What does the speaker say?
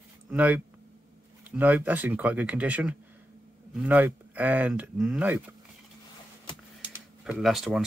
Nope. Nope, that's in quite good condition. Nope, and nope. Put the last to one